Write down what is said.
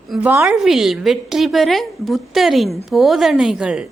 வாழ்வில் வெற்றி பெற புத்தரின் போதனைகள்.